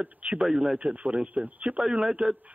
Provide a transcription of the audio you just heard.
Chippa United, for instance. Chippa United